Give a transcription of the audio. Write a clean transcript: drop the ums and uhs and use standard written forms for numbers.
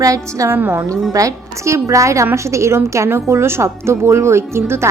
Bride ছিল আমার morning bride. আজকে ব্রাইড আমার সাথে এরম কেন করলো সব তো বলবোই, কিন্তু।